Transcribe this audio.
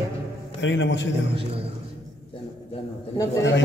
Pero hay una moción. Ya no. No te.